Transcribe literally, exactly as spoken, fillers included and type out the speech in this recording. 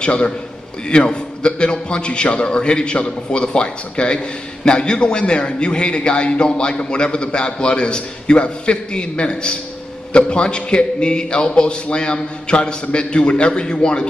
Other, you know, they don't punch each other or hit each other before the fights, okay? Now, you go in there and you hate a guy, you don't like him, whatever the bad blood is, you have fifteen minutes to punch, kick, knee, elbow, slam, try to submit, do whatever you want to do.